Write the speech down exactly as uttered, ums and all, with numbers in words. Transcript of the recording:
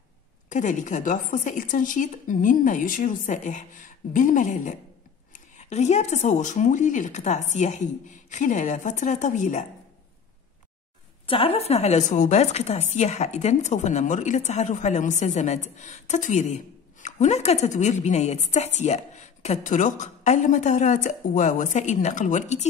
كذلك ضعف وسائل التنشيط مما يشعر السائح بالملل. غياب تصور شمولي للقطاع السياحي خلال فترة طويلة. تعرفنا على صعوبات قطاع السياحة، إذن سوف نمر إلى التعرف على مستلزمات تطويره. هناك تطوير البنايات التحتية كالطرق، المطارات ووسائل النقل والاتصال.